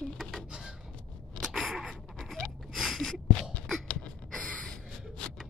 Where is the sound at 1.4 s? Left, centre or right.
Centre.